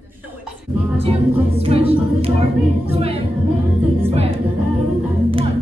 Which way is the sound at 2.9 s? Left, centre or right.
Centre.